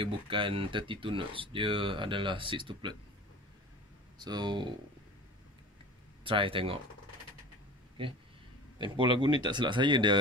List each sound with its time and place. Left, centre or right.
0.0 s speech: centre
4.2 s speech: centre
6.2 s speech: centre
8.0 s speech: centre